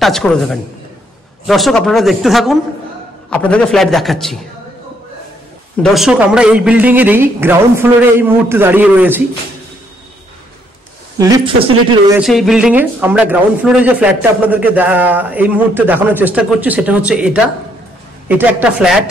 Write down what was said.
Touch করে দেবেন। দর্শক, আপনারা দেখতে থাকুন, আপনাদেরকে ফ্ল্যাট দেখাচ্ছি। দর্শক, আমরা এই বিল্ডিংয়েরই গ্রাউন্ড ফ্লোরে এই মুহূর্তে দাঁড়িয়ে রয়েছি। লিফট ফেসিলিটি রয়েছে এই বিল্ডিংয়ে। আমরা গ্রাউন্ড ফ্লোরে যে ফ্ল্যাটটা আপনাদেরকে এই মুহূর্তে দেখানোর চেষ্টা করছি সেটা হচ্ছে এটা। এটা একটা ফ্ল্যাট।